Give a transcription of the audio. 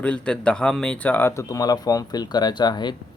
ते 10 मेच्या आत तुम्हाला फॉर्म फिल करायचा आहे.